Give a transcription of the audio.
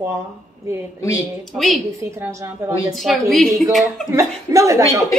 Des filles transgenres peuvent avoir de l'espoir qu'il y ait des gars. Non, d'accord.